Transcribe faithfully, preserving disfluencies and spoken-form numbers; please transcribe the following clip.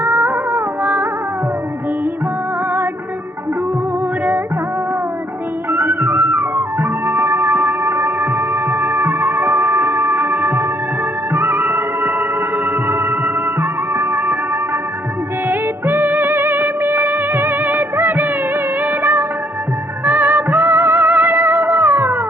ही वाट दूर जाते. जेथे मिळे धरेला आभाळ.